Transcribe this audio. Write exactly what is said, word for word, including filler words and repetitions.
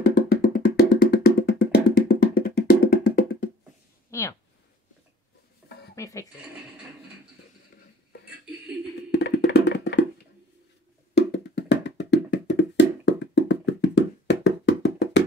Yeah. Let me fix it.